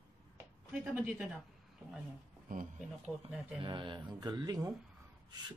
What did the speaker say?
Pakita mo dito na kung ano, kino-quote natin. Ayan, ang galing, oh. Shit.